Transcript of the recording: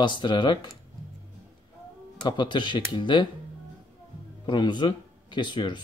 Bastırarak kapatır şekilde purumuzu kesiyoruz.